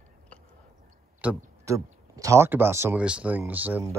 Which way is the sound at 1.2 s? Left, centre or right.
Centre.